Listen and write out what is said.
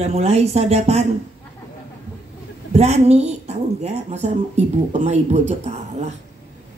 Mulai sadapan. Berani, tahu nggak? Masa ibu sama ibu aja kalah.